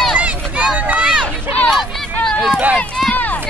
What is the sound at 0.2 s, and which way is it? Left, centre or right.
Run, right.